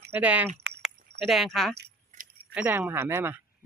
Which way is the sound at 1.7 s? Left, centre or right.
Right.